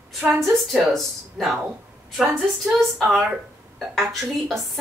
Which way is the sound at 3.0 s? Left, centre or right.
Centre.